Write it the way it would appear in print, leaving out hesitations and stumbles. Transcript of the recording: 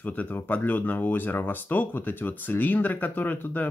Вот этого подледного озера Восток, вот эти вот цилиндры, которые туда